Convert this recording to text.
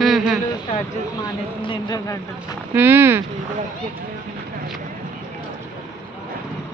Start చేసి మానేసింది ఏంటంటే అంటుంది.